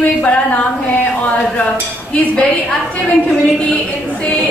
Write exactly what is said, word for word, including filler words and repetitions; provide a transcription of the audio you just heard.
एक बड़ा नाम है और he is very active in community. इनसे।